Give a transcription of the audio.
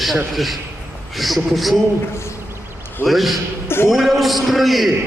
Шепчеш, що почув лиш куля у скроні.